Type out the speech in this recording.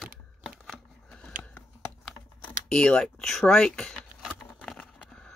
Electrike.